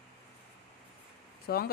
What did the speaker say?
สอง